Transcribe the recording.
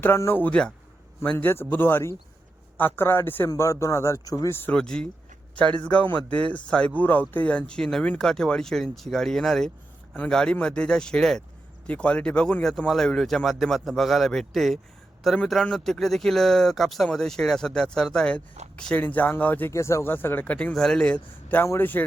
मित्रांनो, उद्या म्हणजेच बुधवारी 11 डिसेंबर 2024 रोजी चाळीसगावमध्ये सायबू रावते यांची नवीन काठेवाडी शेळींची गाडी येणार आहे आणि गाडीमध्ये ज्या शेळ्या आहेत ती क्वालिटी बघून घ्या, तुम्हाला व्हिडिओच्या माध्यमातून बघायला भेटते. तर मित्रांनो, तिकडे देखील कापसामध्ये शेळ्या सध्या चरत आहेत. शेळींच्या अंगावरचे केस वगैरे सगळे कटिंग झालेले आहेत, त्यामुळे शेळ्या.